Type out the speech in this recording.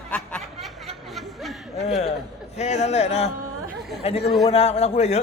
เออแค่นั้นแหละนะ อันนี้ก็รู้นะไม่ต้องพูดอะไรเยอะ